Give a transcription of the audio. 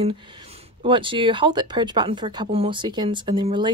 Once you hold that purge button for a couple more seconds and then release.